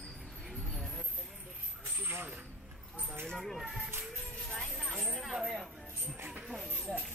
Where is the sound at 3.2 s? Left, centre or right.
Centre.